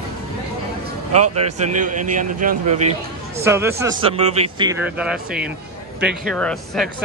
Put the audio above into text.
Oh, there's the new Indiana Jones movie. So this is the movie theater that I've seen Big Hero 6.